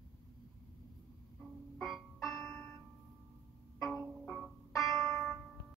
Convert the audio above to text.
(no speech)